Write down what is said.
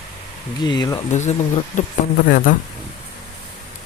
Gila, busnya bergerak depan ternyata.